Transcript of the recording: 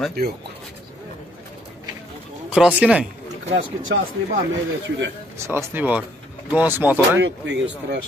Yo'q. Краски ne? Краски частный bor, mayda chuyda. Частный bor. Donus motori. Yo'q degan страшно.